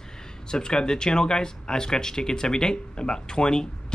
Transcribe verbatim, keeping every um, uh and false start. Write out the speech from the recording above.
Subscribe to the channel, guys. I scratch tickets every day, about twenty.